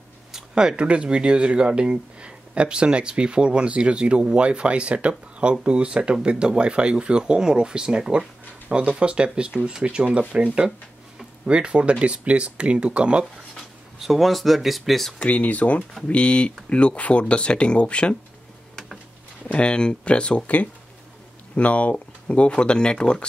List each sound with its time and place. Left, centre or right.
0.3 s a sound: centre
0.8 s speech: right
13.9 s speech: centre
15.1 s speech: left
19.4 s speech: centre